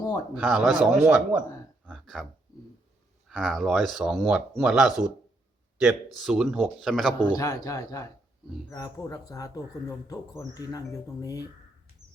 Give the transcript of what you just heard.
งวด 502งวด งวด อ่ะครับ502งวด งวดล่าสุด706ใช่ไหมครับปู่ ใช่ใช่ใช่เราผู้รักษาตัวคุณโยมทุกคนที่นั่งอยู่ตรงนี้